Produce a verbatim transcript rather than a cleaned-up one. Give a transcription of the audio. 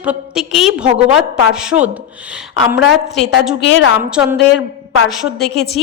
প্রত্যেকেই ভগবত পার্ষদ। আমরা ত্রেতা যুগে রামচন্দ্রের পার্ষদ দেখেছি।